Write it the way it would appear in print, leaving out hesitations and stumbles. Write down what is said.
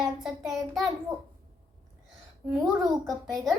ಅನ್ಸತ್ತೆ ಅಂತ ಅಂದ್ವು. ಮೂರು ಕಪ್ಪೆಗಳು.